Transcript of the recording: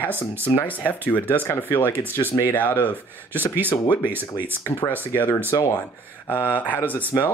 Has some nice heft to it. It does kind of feel like it's just made out of just a piece of wood, basically. It's compressed together and so on. How does it smell?